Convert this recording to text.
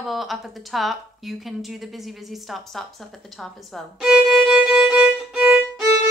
Up at the top, you can do the busy, busy, stop, stops up at the top as well.